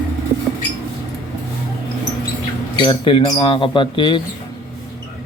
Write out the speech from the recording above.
Fertile na mga kapatid.